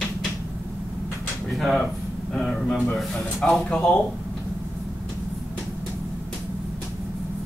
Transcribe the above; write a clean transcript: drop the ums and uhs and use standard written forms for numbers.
We have, remember, an alcohol.